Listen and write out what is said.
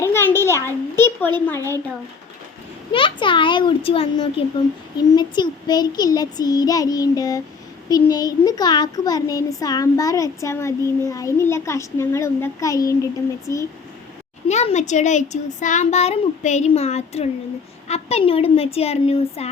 കണ്ടില്ലേ, അടിപൊളി മഴ കേട്ടോ. ഞാൻ ചായ കുടിച്ച് വന്ന് നോക്കിയപ്പം ഇമ്മച്ചി ഉപ്പേരിക്കില്ല ചീര അരിയുണ്ട്. പിന്നെ ഇന്ന് കാക്കു പറഞ്ഞതിന് സാമ്പാർ വെച്ചാൽ മതിന്ന്, അതിനില്ല കഷ്ണങ്ങളും ഇതൊക്കെ അരിയുണ്ട് കേട്ടോ ഉമ്മച്ചി. ഞാൻ അമ്മച്ചിയോട് ചോദിച്ചു സാമ്പാറും ഉപ്പേരി മാത്രമുള്ളൂന്ന്. അപ്പം എന്നോട് ഉമ്മച്ചി പറഞ്ഞു.